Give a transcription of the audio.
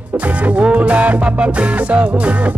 Say, whole life, Papa, please, oh.